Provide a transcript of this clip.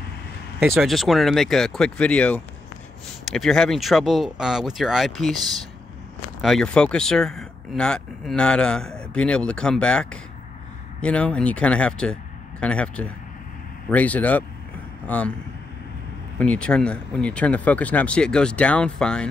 Hey, so I just wanted to make a quick video. If you're having trouble with your eyepiece, your focuser not being able to come back, and you kind of have to raise it up when you turn the focus knob. See, it goes down fine.